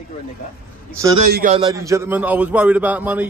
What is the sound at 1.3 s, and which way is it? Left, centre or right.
Speech, right.